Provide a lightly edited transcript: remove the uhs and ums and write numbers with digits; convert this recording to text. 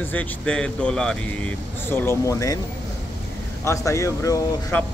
50 de dolari solomoneni. Asta e vreo